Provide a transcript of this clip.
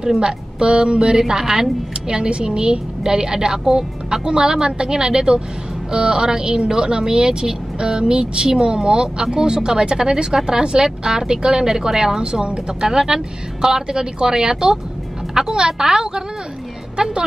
Pemberitaan yang di sini dari ada aku malah mantengin ada tuh orang Indo namanya Michi Momo. Aku suka baca karena dia suka translate artikel yang dari Korea langsung gitu. Karena kan kalau artikel di Korea tuh aku nggak tahu karena kan.